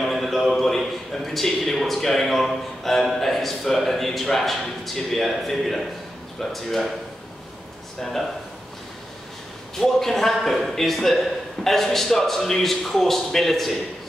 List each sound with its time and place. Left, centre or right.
0.0 s a man's voice: centre
8.0 s a man's voice: centre
9.8 s a man's voice: centre